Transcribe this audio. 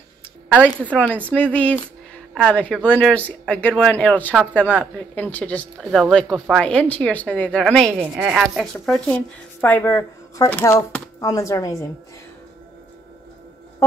I like to throw them in smoothies. If your blender's a good one, it'll chop them up into just, they'll liquefy into your smoothie. They're amazing. And it adds extra protein, fiber, heart health. Almonds are amazing.